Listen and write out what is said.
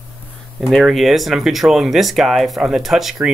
And there he is, and I'm controlling this guy on the touchscreen.